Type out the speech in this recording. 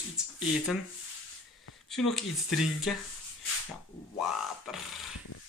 Iets eten. Misschien ook iets drinken. Ja, water.